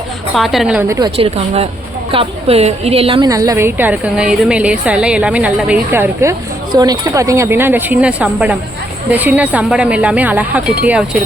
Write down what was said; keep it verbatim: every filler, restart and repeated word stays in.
பாத்திரங்களை வந்துட்டு வச்சுருக்காங்க. கப்பு இது எல்லாமே நல்ல வெயிட்டாக இருக்குங்க. எதுவுமே லேசாக இல்லை, எல்லாமே நல்ல வெயிட்டாக இருக்குது. ஸோ நெக்ஸ்ட் பார்த்தீங்க அப்படின்னா இந்த சின்ன சம்படம். இந்த சின்ன சம்படம் எல்லாமே அழகாக குட்டியாக வச்சுருக்காங்க.